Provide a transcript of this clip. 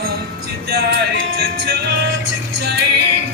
จะได้จากเธอทั้งใจ